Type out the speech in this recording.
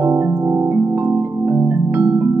(no speech)